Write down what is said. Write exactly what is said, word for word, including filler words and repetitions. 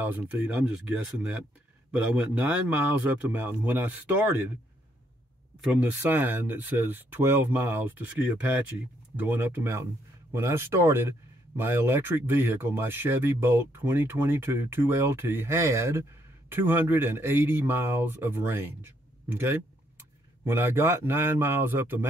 Thousand feet. I'm just guessing that. But I went nine miles up the mountain. When I started from the sign that says twelve miles to Ski Apache, going up the mountain, when I started, my electric vehicle, my Chevy Bolt twenty twenty-two two L T, had two hundred eighty miles of range, okay? When I got nine miles up the mountain,